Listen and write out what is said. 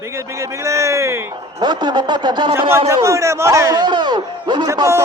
Bigil Bigil பிகிலே. 135 Japan, ஜப்பானுடைய மாடு. Japan.